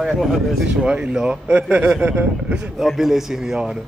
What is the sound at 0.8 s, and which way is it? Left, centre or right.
A man's voice, right.